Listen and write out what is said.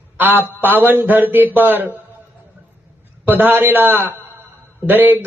આ પાવન ધરતી પર પધારેલા દરેક.